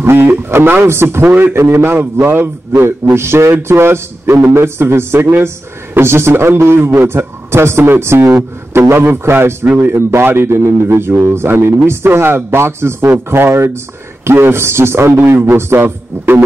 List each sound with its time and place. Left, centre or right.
0.0 s a man's voice: right